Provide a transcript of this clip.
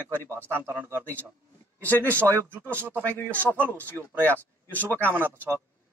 करिब हस्तान्तरण गर्दैछ। यसरी नै सहयोग जुटोस् र तपाईँको यो सफल होस् यो प्रयास, यो शुभकामना त छ।